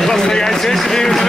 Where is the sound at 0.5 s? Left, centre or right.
Centre.